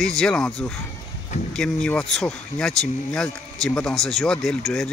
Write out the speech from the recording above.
དེའི་རྗེས་ལ་ང་ཚོ་ཀེམ་གཉིས་པ་མཚོ་ཉ་སྦྱིན་པ་བཏང་ས་ཞུ་བ་དེ་ལ་འགྲོ་ཡ་རེད།